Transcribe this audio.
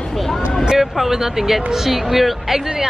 Favorite part was nothing yet. We were exiting.